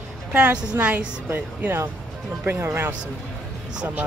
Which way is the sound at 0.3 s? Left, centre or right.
Right.